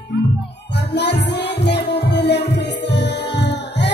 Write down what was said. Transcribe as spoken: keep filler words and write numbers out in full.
Amazing, Level Christian.